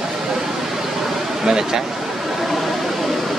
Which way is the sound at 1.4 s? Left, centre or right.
Centre.